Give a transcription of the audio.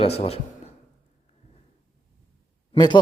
Var. Metlax.